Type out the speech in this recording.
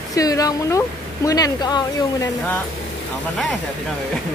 ຊື້ລອງເບິ່ງດູ ມື້ນັ້ນກໍອອກຢູ່ ມື້ນັ້ນນະ. ເນາະ ເອົາມາໜ້າຊະພີ່ນ້ອງເອີຍ.